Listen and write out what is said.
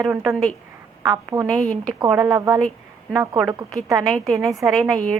ఉంటుంది. అప్పునే ఇంటి కోడలవ్వాలి. నా కొడుకుకి తనైతేనే సరైన.